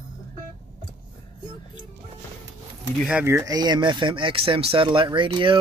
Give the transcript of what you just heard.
You do have your AM, FM, XM satellite radio.